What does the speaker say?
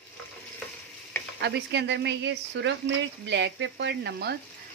अब इसके अंदर मैं ये सुरख मिर्च, ब्लैक पेपर, नमक।